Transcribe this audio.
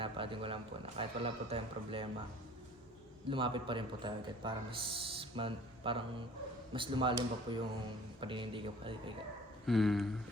Pinapating ko lang po na kahit wala po tayong problema, lumapit pa rin po tayo agad para parang mas lumalim pa po yung paninindigan ko kay God.